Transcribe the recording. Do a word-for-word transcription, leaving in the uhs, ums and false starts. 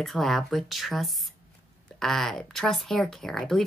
A collab with Truss, uh, Truss Hair Care. I believe.